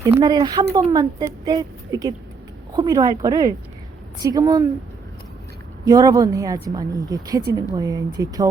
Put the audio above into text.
옛날에는 한 번만 떼 이렇게 호미로 할 거를 지금은 여러 번 해야지만 이게 캐지는 거예요. 이제.